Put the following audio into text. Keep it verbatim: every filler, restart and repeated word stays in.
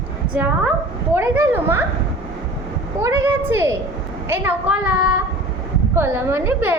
যা পড়ে গেল মা, পড়ে গেছে। এই নাও কলা। কলা মানে।